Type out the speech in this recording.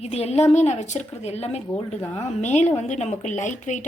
இது எல்லாமே நான் வச்சுருக்கிறது எல்லாமே கோல்டு தான். மேலே வந்து நமக்கு லைட் வெயிட்டாக.